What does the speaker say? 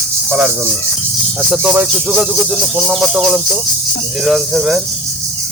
পালার জন্য। আচ্ছা, তবে একটু যোগাযোগের জন্য ফোন নাম্বারটা বলেন তো। 017।